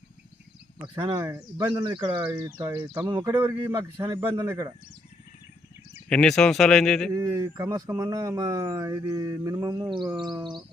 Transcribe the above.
మాకు చాలా ఇబ్బంది ఉన్నది ఇక్కడ. ఈ స్తంభం ఒకటే వరకు మాకు చాలా ఇబ్బంది ఉంది ఇక్కడ. ఎన్ని సంవత్సరాలు అయింది ఇది? ఈ కమస్ కమన్నా మా ఇది మినిమము.